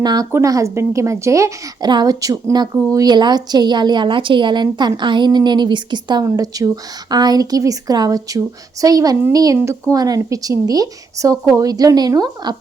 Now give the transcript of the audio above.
నాకు నా హస్బెండ్కి మధ్య రావచ్చు. నాకు ఎలా చేయాలి, అలా చేయాలి అని ఆయన్ని నేను విసిగిస్తూ ఉండొచ్చు, ఆయనకి విసుగు రావచ్చు. సో ఇవన్నీ ఎందుకు అని అనిపించింది. సో కోవిడ్లో నేను.